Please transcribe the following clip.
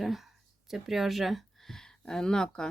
Це пряжа Нака.